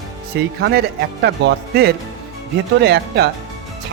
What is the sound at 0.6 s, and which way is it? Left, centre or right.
Speech, right.